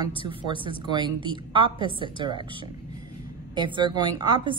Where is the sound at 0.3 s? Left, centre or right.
Centre.